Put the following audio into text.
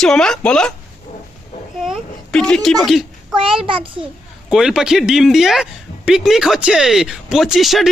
মামা বলো। পিকনিক কি পাখি? কোয়েল পাখি। কোয়েল পাখির ডিম দিয়ে পিকনিক হচ্ছে 25শে।